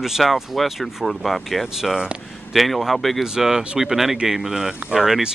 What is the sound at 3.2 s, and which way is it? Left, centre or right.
Speech, centre.